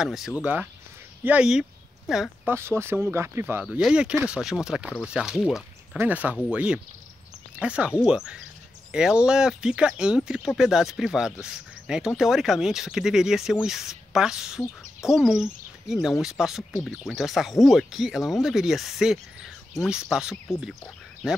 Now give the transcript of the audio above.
Esse lugar. E aí, né, passou a ser um lugar privado. E aí aqui, olha só, deixa eu mostrar aqui pra você a rua. Tá vendo essa rua aí? Essa rua, ela fica entre propriedades privadas, né? Então, teoricamente, isso aqui deveria ser um espaço comum e não um espaço público. Então, essa rua aqui, ela não deveria ser um espaço público, né?